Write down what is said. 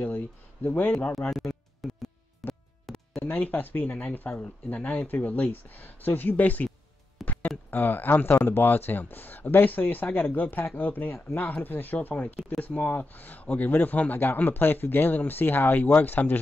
The way route running, the 95 speed and the 95 and the 93 release. So if you basically, I'm throwing the ball to him. Basically, so I got a good pack opening. I'm not 100% sure if I want to keep this mod or get rid of him. I'm gonna play a few games with him, see how he works. I'm just